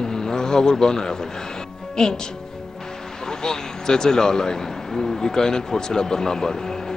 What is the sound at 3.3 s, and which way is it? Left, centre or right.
A man's voice, left.